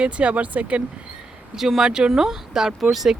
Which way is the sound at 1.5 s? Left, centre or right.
Centre.